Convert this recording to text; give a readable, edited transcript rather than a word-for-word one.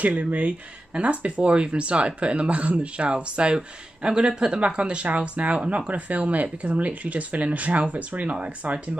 Killing me. And that's before I even started putting them back on the shelf. So I'm going to put them back on the shelves now. I'm not going to film it because I'm literally just filling a shelf. It's really not that exciting. But